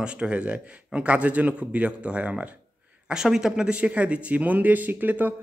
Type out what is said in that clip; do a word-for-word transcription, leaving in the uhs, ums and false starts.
নষ্ট হয়ে যায় এবং কাজের জন্য খুব বিরক্ত হয় আমার। আর সবই তো আপনাদের শেখায় দিচ্ছি, মন দিয়ে শিখলে তো।